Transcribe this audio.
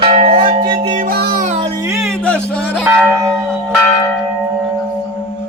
तोच दिवाळी दसरा.